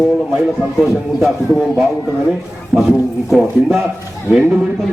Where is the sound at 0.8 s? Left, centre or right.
Centre.